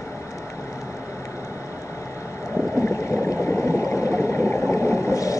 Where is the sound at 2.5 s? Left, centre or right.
Left.